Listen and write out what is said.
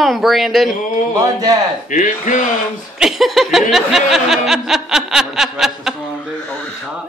On, Brandon. Oh, Come on, Dad. Here it comes. Here it comes. Stretch this one, dude, over the top.